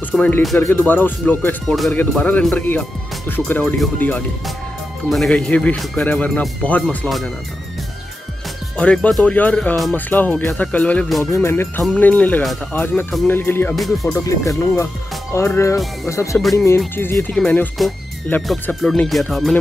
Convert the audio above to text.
उसको मैंने डिलीट करके दोबारा उस ब्लॉग को एक्सपोर्ट करके दोबारा रेंडर किया, तो शुक्र है ऑडियो खुद ही आ गई। तो मैंने कहा ये भी शुक्र है, वरना बहुत मसला हो जाना था। और एक बात और यार, मसला हो गया था कल वाले व्लॉग में, मैंने थंबनेल नहीं लगाया था। आज मैं थंबनेल के लिए अभी कोई फ़ोटो क्लिक कर लूँगा। और सबसे बड़ी मेन चीज़ ये थी कि मैंने उसको लैपटॉप से अपलोड नहीं किया था, मैंने।